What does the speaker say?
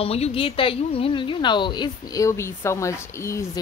When you get that, you know, it'll be so much easier.